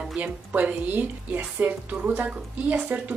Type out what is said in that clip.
También puedes ir y hacer tu ruta y hacer tu